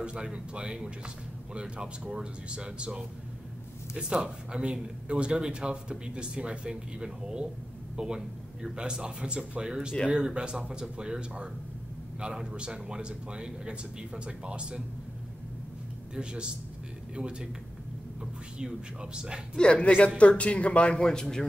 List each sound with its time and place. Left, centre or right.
0.0 s speech: right
16.2 s speech: centre
19.6 s speech: left